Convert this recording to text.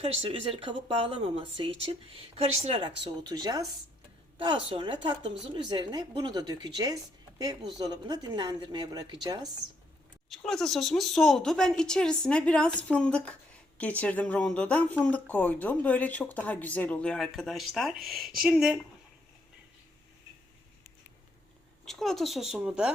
Karıştır, üzeri kabuk bağlamaması için karıştırarak soğutacağız. Daha sonra tatlımızın üzerine bunu da dökeceğiz ve buzdolabında dinlendirmeye bırakacağız. Çikolata sosumuz soğudu. Ben içerisine biraz fındık geçirdim rondodan. Fındık koydum. Böyle çok daha güzel oluyor arkadaşlar. Şimdi çikolata sosumu da